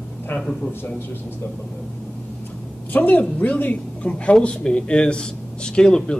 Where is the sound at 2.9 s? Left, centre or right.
Left.